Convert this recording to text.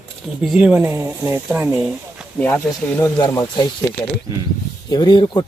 ఈ బిజిలీ అనే విత్తనాన్ని మీ ఆఫీసర్ వినోద్ గారు మాకు సజెస్ట్ చేశారు. ఎవరి ఇయర్.